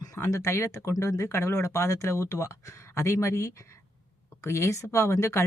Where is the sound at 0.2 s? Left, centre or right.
Left.